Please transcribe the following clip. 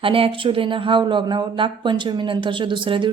आणि ॲक्च्युली ना हा व्लॉग ना नागपंचमीनंतरच्या दुसऱ्या दिवशी.